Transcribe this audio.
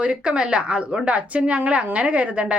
ഒരുക്കമല്ല. അതുകൊണ്ട് അച്ഛൻ ഞങ്ങളെ അങ്ങനെ കരുതണ്ട.